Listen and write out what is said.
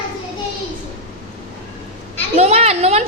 Noman, Noman.